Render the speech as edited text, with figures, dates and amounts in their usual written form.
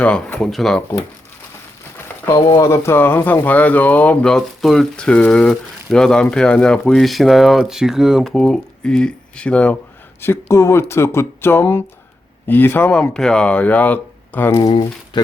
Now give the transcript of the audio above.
자, 본체 나왔고, 파워 어댑터 항상 봐야죠. 몇 볼트 몇 암페어냐 보이시나요? 지금 보이시나요? 19V 9.23A, 약 한